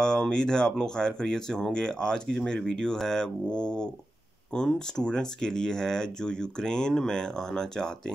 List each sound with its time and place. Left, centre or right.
0.0 s speech: centre